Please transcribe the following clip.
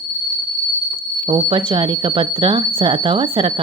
ಔಪಚಾರಿಕ ಪತ್ರ ಅಥವಾ.